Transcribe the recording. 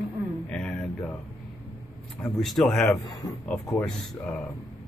And we still have, of course,